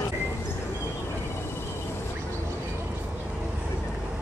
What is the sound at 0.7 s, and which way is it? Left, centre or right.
Vehicle, left.